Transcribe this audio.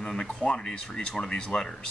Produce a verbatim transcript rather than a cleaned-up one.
And then the quantities for each one of these letters.